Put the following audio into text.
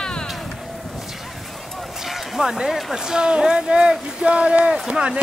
Come on, Nate, let's go. Yeah, Nate, you got it. Come on, Nate.